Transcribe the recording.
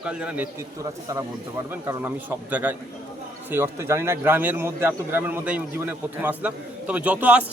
Local যারা নেতৃত্ব আছে তারা বলতে পারবেন, কারণ আমি সব জায়গায় সেই অর্থে জানি না। গ্রামের মধ্যে, এত গ্রামের মধ্যে আমি জীবনে প্রথম আসলাম, তবে যত আসছি।